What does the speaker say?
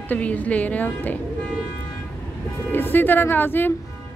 तवीज़ ले रहे होते। इसी तरह नाज़रीन।